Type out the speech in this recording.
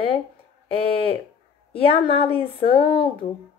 E analisando.